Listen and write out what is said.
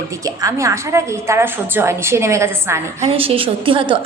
দিকে। আমি আসার আগেই তারা সহ্য হয়নি, সে নেমে গেছে স্নানে। এখানে সে সত্যি হয়তো।